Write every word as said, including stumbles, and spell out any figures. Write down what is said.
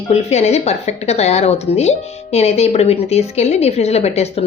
కుల్ఫీ అనేది పర్ఫెక్ట్గా తయారవుతుంది. నేనైతే ఇప్పుడు వీటిని తీసుకెళ్ళి డీప్ ఫ్రిడ్జ్లో పెట్టేస్తున్నాను.